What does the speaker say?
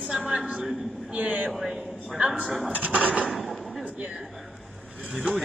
So much. Yeah, yeah. 你录。